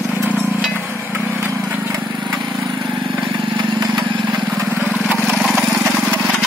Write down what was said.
(no speech)